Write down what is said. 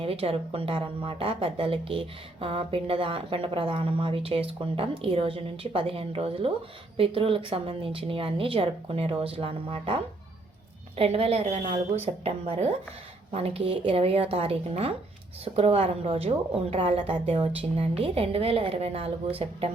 జరుపుకుంటారనమాట. పెద్దలకి పిండ ప్రదానం అవి చేసుకుంటాం. ఈ రోజు నుంచి 15 రోజులు పితృలకు సంబంధించినవి అన్నీ జరుపుకునే రోజులు అనమాట. 2024 సెప్టెంబరు మనకి 20వ తారీఖున శుక్రవారం రోజు ఉండ్రాళ్ళ తద్దే వచ్చిందండి. 2024 సెప్టెంబర్.